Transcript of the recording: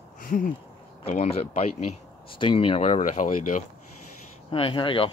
The ones that bite me, sting me, or whatever the hell they do. All right, here I go.